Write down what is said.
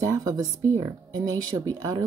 Staff of a spear, and they shall be utterly.